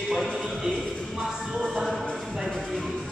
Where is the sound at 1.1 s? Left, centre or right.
Centre.